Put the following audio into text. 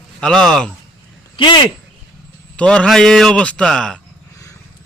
আলম। কি? তোর হাই এই অবস্থা।